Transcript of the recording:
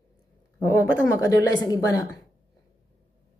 Oo, ba't ako mag-idolize ng iba na?